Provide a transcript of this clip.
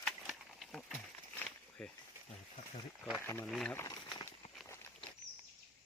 โอเค ก็ประมาณนี้นะครับ